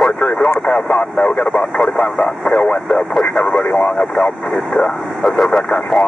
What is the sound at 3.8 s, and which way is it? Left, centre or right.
Speech, left.